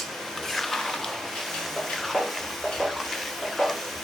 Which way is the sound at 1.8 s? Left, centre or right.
Centre.